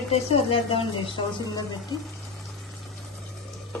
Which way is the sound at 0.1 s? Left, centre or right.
Centre.